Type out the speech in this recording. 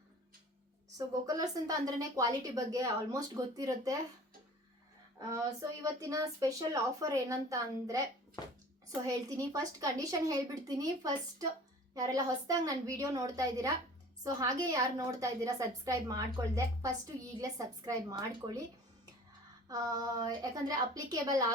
So ಗೋಕಲರ್ಸ್ ಅಂತ ಅಂದ್ರೆ quality ಬಗ್ಗೆ ಆಲ್ಮೋಸ್ಟ್ ಗೊತ್ತಿರುತ್ತೆ. ಸೊ ಇವತ್ತಿನ ಸ್ಪೆಷಲ್ ಆಫರ್ ಏನಂತ ಅಂದರೆ, ಸೊ ಹೇಳ್ತೀನಿ. ಫಸ್ಟ್ ಕಂಡೀಷನ್ ಹೇಳ್ಬಿಡ್ತೀನಿ. ಫಸ್ಟ್ ಯಾರೆಲ್ಲ ಹೊಸದಾಗಿ ನನ್ನ ವಿಡಿಯೋ ನೋಡ್ತಾ ಇದ್ದೀರಾ, ಸೊ ಹಾಗೆ ಯಾರು ನೋಡ್ತಾ ಇದ್ದೀರಾ ಸಬ್ಸ್ಕ್ರೈಬ್ ಮಾಡ್ಕೊಳ್ದೆ, ಫಸ್ಟು ಈಗಲೇ ಸಬ್ಸ್ಕ್ರೈಬ್ ಮಾಡ್ಕೊಳ್ಳಿ. ಯಾಕಂದರೆ ಅಪ್ಲಿಕೇಬಲ್.